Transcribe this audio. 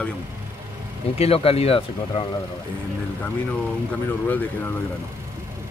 Avión. ¿En qué localidad se encontraron la droga? En el camino, un camino rural de General Belgrano.